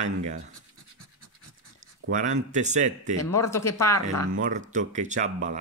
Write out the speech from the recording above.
Anga. 47. È morto che parla. È morto che ciabbala.